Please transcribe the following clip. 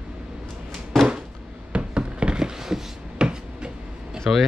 So